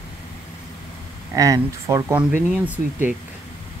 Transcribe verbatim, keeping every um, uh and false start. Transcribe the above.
And for convenience we take.